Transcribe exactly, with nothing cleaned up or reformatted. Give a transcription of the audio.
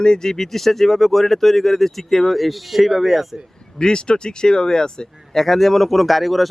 মানে যে ব্রিটিশরা যেভাবে গড়িটা তৈরি করে দিয়েছে ঠিক সেইভাবে- সেইভাবেই আছে, ব্রিজটা ঠিক সেইভাবে আছে। এখান দিয়ে মনে কোনো গাড়ি ঘোড়া।